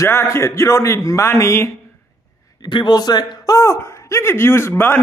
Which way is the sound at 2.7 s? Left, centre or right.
Left.